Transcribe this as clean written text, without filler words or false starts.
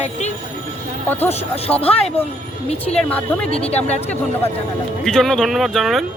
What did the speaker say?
একটি পথ সভা এবং মিছিলের মাধ্যমে দিদিকে আমরা আজকে ধন্যবাদ জানালাম। কি জন্য ধন্যবাদ জানালেন?